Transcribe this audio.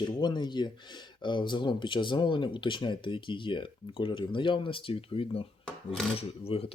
Червоний є. Загалом під час замовлення уточняйте, які є кольори в наявності, відповідно, зможу виготовити.